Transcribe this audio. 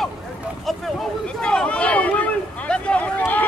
Uphill. Let's go, Willie. Let's go, Willie.